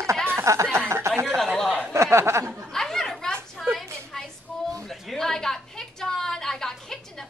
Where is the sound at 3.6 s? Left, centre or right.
Centre.